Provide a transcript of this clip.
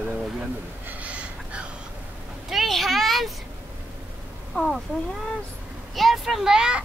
Devolviéndolo. Three hands? Oh, three hands? Yeah, from that.